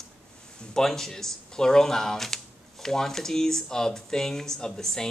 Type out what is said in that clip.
Bunches, plural noun, quantities of things of the same.